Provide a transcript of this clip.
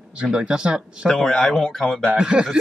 It's gonna be like, that's not. Don't worry, I won't comment back.